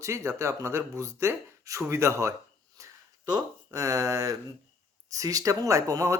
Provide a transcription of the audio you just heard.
যাতে আপনাদের বুঝতে সুবিধা হয়। তো সিস্ট এবং লাইপোমা।